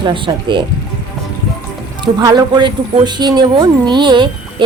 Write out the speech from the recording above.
মশলার সাথে। ভালো করে একটু কষিয়ে নেব, নিয়ে।